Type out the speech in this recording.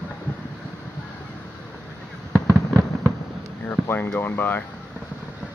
Airplane going by.